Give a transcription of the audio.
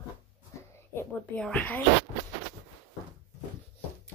It would be alright.